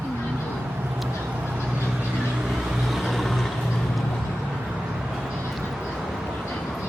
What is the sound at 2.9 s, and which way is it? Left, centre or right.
Vehicle, centre.